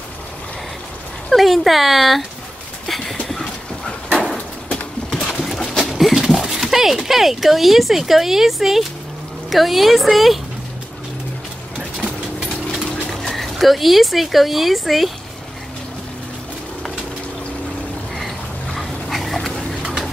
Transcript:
Linda. Hey, hey, go easy, go easy. Go easy. Go easy, go easy.